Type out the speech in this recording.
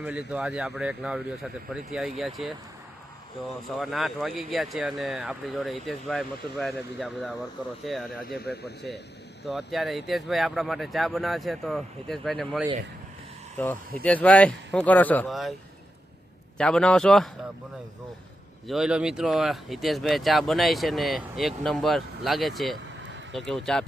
Family, તો આજે આપણે એક નવા વિડીયો સાથે ફરીથી આવી ગયા છીએ. તો સવારના 8 વાગી ગયા છે અને આપણી જોડે હિતેશભાઈ, મથુરભાઈ અને બીજા બધા વર્કરો છે અને અજયભાઈ પણ છે. તો અત્યારે હિતેશભાઈ આપણા માટે ચા બનાવે છે, તો હિતેશભાઈને મળીએ. તો હિતેશભાઈ, શું કરો છો? ચા બનાવો છો? જોઈ લો મિત્રો, હિતેશભાઈ ચા બનાવી છે ને એક નંબર લાગે છે. તો કે હું ચા.